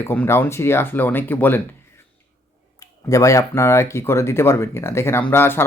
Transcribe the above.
এরকম ডাউন সিঁড়ি আসলে অনেকে বলেন যে ভাই আপনারা কি করে দিতে পারবেন কিনা। দেখেন আমরা সারা